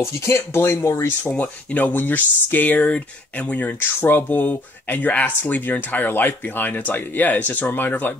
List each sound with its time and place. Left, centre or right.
0.0 s speech: left
1.3 s speech: left